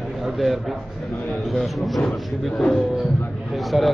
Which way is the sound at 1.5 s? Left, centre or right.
Centre.